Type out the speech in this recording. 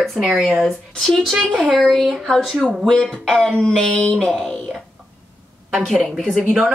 Scenarios, teaching Harry how to whip a nae-nae. I'm kidding, because if you don't know